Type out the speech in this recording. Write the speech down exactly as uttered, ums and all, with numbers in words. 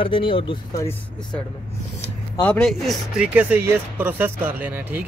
कर देनी और दूसरी सारी इस साइड में। आपने इस तरीके से ये प्रोसेस कर लेना है, ठीक।